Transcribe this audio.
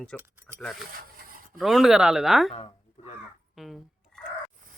కొంచెం అట్లా అట్లా. రౌండ్గా రాలేదా? ఇప్పుడు చేద్దాం.